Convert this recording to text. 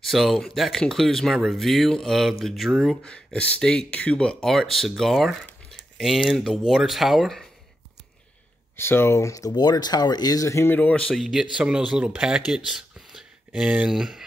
So that concludes my review of the Drew Estate Cuba Art Cigar and the Water Tower. So the Water Tower is a humidor, so you get some of those little packets, and